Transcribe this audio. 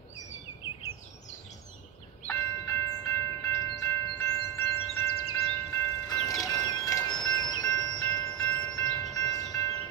(no speech)